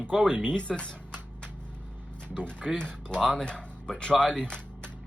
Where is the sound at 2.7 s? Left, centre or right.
Left.